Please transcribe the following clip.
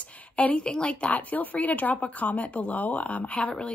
anything like that, feel free to drop a comment below. I haven't really